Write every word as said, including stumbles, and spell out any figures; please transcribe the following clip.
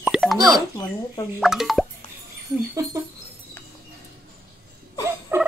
Good. One minute.